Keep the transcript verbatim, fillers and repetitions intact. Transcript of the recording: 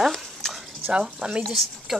So let me just go.